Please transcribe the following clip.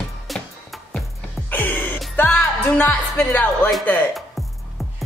Stop! Do not spit it out like that.